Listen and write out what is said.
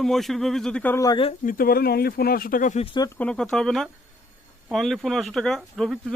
মৈশুর baby যদি কারো লাগে নিতে পারেন, অনলি 1500 টাকা ফিক্সড রেট, কোনো কথা হবে না, অনলি 1500 টাকা। রফিক।